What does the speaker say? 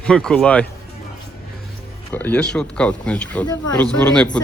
Миколай. Є ще от така от книжка. От Давай, Розгорни.